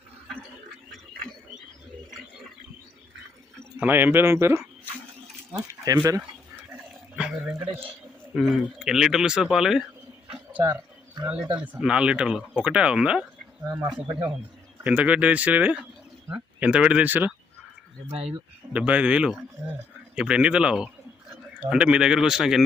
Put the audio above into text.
అన్న, ఏం పేరు మీ పేరు? ఏం పేరు? నా పేరు వెంకటేష్. ఎన్ని లీటర్లు ఇస్తుంది పాలు ఇది? 4 4 లీటర్లు ఇస్తాం. 4 లీటర్లు. ఒకటే ఉందా? మాకు ఒకటే ఉంది. ఎంత పెట్టి తెచ్చారు ఇది? ఆ? ఎంత పెట్టి తెచ్చారు? 75. 75,000. ఇప్పుడు ఎన్ని తలావు? అంటే మీ దగ్గరికి వచ్చినాక ఎన్ని?